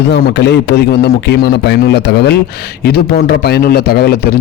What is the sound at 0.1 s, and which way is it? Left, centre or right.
A man's voice, left.